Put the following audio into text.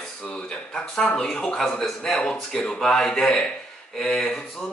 数じゃたくさんの色数ですねをつける場合で、普通。